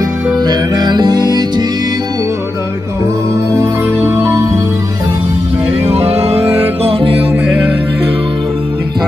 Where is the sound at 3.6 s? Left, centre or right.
Right.